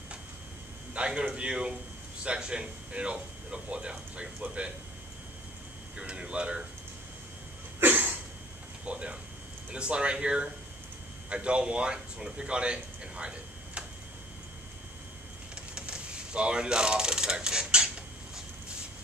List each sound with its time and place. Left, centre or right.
0.9 s speech: right
5.9 s speech: right
7.8 s a sound: right
8.8 s speech: right
15.5 s mechanisms: centre